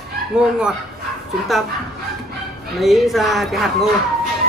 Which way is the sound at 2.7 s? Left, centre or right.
Centre.